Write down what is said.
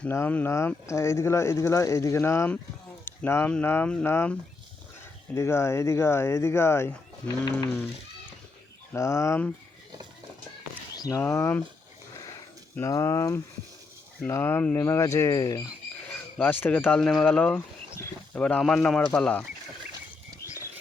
নাম নাম, এদিকে এদিকে এদিকে নাম নাম নাম নাম, এদিকে আয়, এদিকে আয়, এদিকে আয়। নাম নাম নাম নাম, নেমে গেছে গাছ থেকে তাল, নেমে গেল। এবার আমার নামার পালা।